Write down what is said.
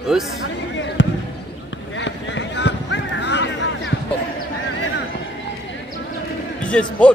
Us. Rize Spor.